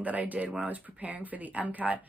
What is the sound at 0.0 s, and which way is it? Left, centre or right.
Speech, right.